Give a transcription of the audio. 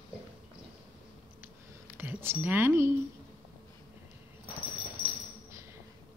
That's Nanny.